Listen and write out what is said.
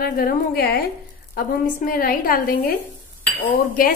गर्म हो गया है, अब हम इसमें राई डाल देंगे और गैस।